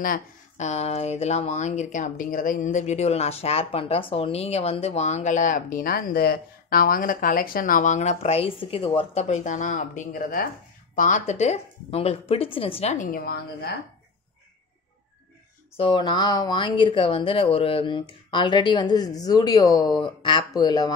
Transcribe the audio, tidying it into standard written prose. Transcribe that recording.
இதெல்லாம் வாங்கியிருக்கேன் அப்படிங்கிறத இந்த வீடியோவில் நான் ஷேர் பண்ணுறேன். ஸோ நீங்கள் வந்து வாங்கலை அப்படின்னா இந்த நான் வாங்கின கலெக்ஷன், நான் வாங்கின ப்ரைஸுக்கு இது ஒர்த்தபிள் தானா அப்படிங்கிறத பார்த்துட்டு உங்களுக்கு பிடிச்சிருந்துச்சுன்னா நீங்கள் வாங்குங்க. ஸோ நான் வாங்கியிருக்க வந்து ஒரு ஆல்ரெடி வந்து ஜூடியோ ஆப்பில்.